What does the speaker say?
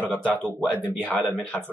بتاعته وقدم بيها على المنحة.